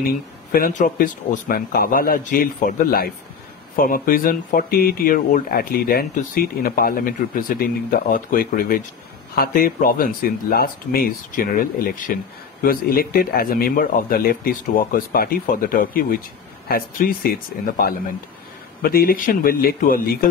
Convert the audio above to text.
Philanthropist Osman Kavala jailed for the life. From a prison, 48-year-old Atli ran to sit in a parliament representing the earthquake-ravaged Hatay province in last May's general election. He was elected as a member of the leftist Workers' Party for the Turkey, which has 3 seats in the parliament. But the election will lead to a legal